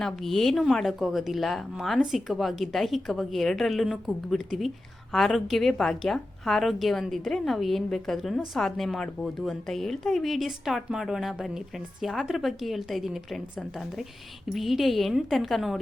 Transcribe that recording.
ನಾವು ಏನು ಮಾಡೋಕ್ಕೋಗೋದಿಲ್ಲ. ಮಾನಸಿಕವಾಗಿ, ದೈಹಿಕವಾಗಿ ಎರಡರಲ್ಲೂ ಕುಗ್ಗಿಬಿಡ್ತೀವಿ. ಆರೋಗ್ಯವೇ ಭಾಗ್ಯ. ಆರೋಗ್ಯ ಒಂದಿದ್ದರೆ ನಾವು ಏನು ಬೇಕಾದ್ರೂ ಸಾಧನೆ ಮಾಡ್ಬೋದು ಅಂತ ಹೇಳ್ತಾ ಈ ವಿಡಿಯೋ ಸ್ಟಾರ್ಟ್ ಮಾಡೋಣ ಬನ್ನಿ ಫ್ರೆಂಡ್ಸ್. ಯಾವುದ್ರ ಬಗ್ಗೆ ಹೇಳ್ತಾ ಇದ್ದೀನಿ ಫ್ರೆಂಡ್ಸ್ ಅಂತ ಅಂದರೆ, ವಿಡಿಯೋ ಎಂಡ್ ತನಕ ನೋಡಿ.